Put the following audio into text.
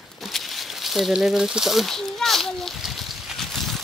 Available se tong.